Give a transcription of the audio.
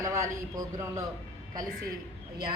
కలవాలి, ఈ ప్రోగ్రాంలో కలిసి.